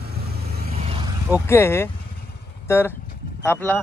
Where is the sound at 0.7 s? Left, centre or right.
Centre.